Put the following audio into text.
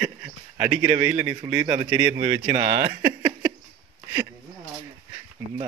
அடிக்கிற வெயிலில் நீ சொல்லிட்டு அந்த செடியை எடுத்துன்னு போய் வச்சினா என்ன?